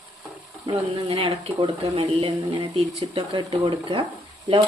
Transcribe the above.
നമ്മളൊന്നിങ്ങനെ ഇളക്കി കൊടുക്കുക, മെല്ലെ ഒന്നിങ്ങനെ തിരിച്ചിട്ടൊക്കെ ഇട്ട് കൊടുക്കുക. ലോ.